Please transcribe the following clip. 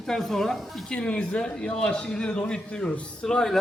Sonra iki elimizle yavaş ileri doğru ittiriyoruz. Sırayla.